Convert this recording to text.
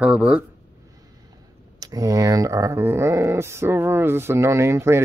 Herbert. And our last silver, is this a no nameplate?